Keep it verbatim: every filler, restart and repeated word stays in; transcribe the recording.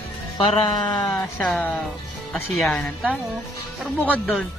Para sa kasiyahan ng tao. Pero bukod doon,